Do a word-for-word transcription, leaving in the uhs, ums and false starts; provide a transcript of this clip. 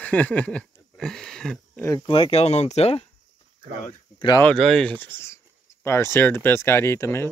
Como é que é o nome do senhor? Cláudio. Cláudio, aí, gente. Parceiro de pescaria também.